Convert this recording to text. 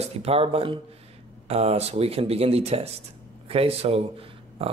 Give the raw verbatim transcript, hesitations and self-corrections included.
The power button uh, so we can begin the test. Okay, so.